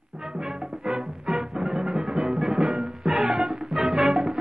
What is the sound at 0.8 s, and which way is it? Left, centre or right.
Music, centre.